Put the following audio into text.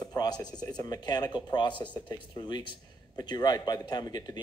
The process. It's a mechanical process that takes 3 weeks. But you're right, by the time we get to the